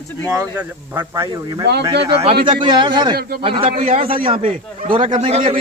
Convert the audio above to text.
मुआवजा भरपाई होगी। अभी तक कोई आया सर? अभी तक कोई आया सर यहाँ पे दौरा करने के लिए? कोई?